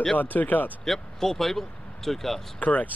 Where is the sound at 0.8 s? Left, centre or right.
Centre.